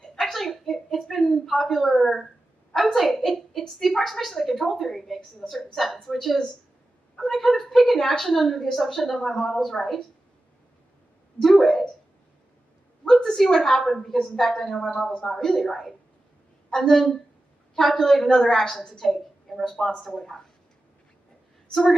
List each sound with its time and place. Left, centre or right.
0.0 s a sound: centre
2.8 s a woman's voice: centre
11.4 s a sound: centre
13.1 s a woman's voice: centre
14.8 s speech: left
15.4 s a woman's voice: centre
16.9 s a woman's voice: centre
18.9 s a woman's voice: centre